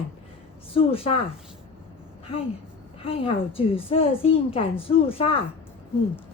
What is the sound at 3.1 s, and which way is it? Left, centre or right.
A woman's voice, centre.